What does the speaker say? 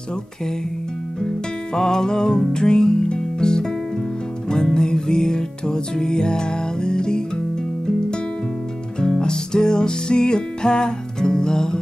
It's okay to follow dreams when they veer towards reality. I still see a path to love.